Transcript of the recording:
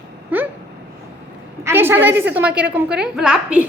কে সাজাই দিছে তোমাকে এরকম করে? লাপি।